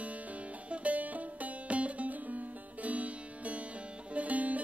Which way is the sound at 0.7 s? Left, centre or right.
Right.